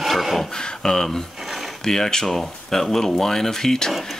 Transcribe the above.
Purple. The actual, that little line of heat.